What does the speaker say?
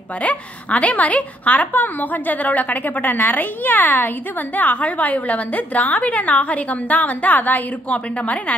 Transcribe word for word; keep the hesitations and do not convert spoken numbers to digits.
அதே மாதிரி ஹரப்பா மொஹஞ்சதாரோவில் கிடைக்கப்பட்ட நிறைய இது வந்து அகழ்வாய்வில் வந்து திராவிட நாகரிகம் தான் வந்து அதான் இருக்கும் அப்படின்ற மாதிரி.